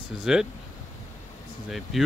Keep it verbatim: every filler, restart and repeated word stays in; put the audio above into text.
This is it. This is a beautiful.